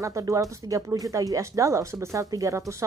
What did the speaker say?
Atau 230 juta US dollar sebesar 300.